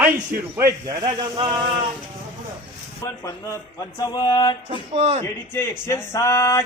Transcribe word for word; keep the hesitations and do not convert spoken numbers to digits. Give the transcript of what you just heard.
ऐंशी रुपये जादा जाना. पन्नास, पंचावन्न, छप्पन. केडीचे एकशे साठ.